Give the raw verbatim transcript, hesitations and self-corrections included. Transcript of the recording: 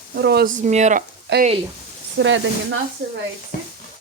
Розмір L, всередині на селеці.